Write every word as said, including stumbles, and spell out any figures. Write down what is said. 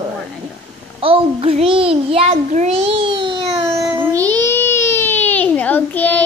Want anyone. Oh, green. Yeah, green. Green. Okay.